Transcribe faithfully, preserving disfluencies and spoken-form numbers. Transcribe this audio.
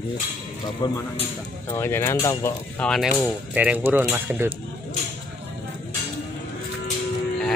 Babon mana kita? Oh, jenengan tombok kawan ewu, dereng purun, Mas Gendut.